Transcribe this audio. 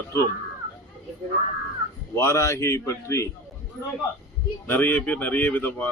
மற்றும் வாராகியை பற்றி நிறைய பேர் நிறைய விதமான.